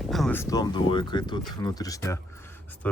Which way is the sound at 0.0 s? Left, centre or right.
Centre.